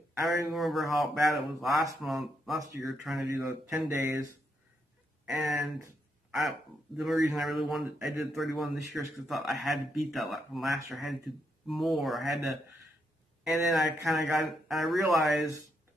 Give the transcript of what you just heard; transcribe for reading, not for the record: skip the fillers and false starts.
I don't even remember how bad it was last year, trying to do the 10 days. And the reason I really wanted, I did 31 this year is because I thought I had to beat that from last year. I had to do more. I had to, and then I kind of got, I realized